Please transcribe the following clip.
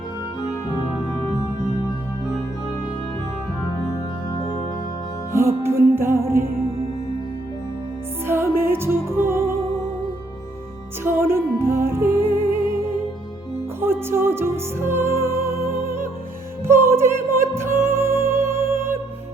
아픈 다리 삼해주고 저는 다리 고쳐주사 보지 못한.